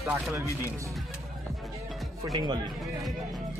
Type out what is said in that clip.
Black colour की jeans fitting वाली।